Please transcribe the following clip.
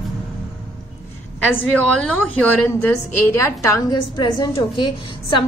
As we all know, here in this area tongue is present, okay.